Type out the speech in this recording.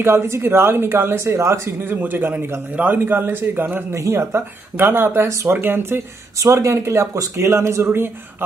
निकाल दीजिए कि राग निकालने से, राग सीखने से मुझे गाना निकालना है। राग निकालने से गाना नहीं आता, गाना आता है स्वर ज्ञान से। स्वर ज्ञान के लिए आपको स्केल आने जरूरी है।